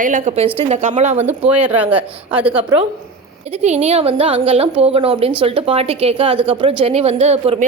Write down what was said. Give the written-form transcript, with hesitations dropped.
டைலாக்கை பேசிட்டு இந்த கமலா வந்து போயிடுறாங்க. அதுக்கப்புறம் எதுக்கு இனியா வந்து அங்கெல்லாம் போகணும் அப்படின்னு சொல்லிட்டு பாட்டி கேட்க, அதுக்கப்புறம் ஜெனி வந்து பொறுமையாக.